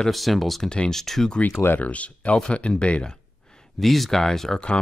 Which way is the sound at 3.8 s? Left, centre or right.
Centre.